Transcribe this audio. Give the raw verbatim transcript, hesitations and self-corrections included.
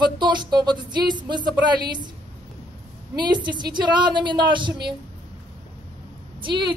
Вот то, что вот здесь мы собрались вместе с ветеранами нашими, дети.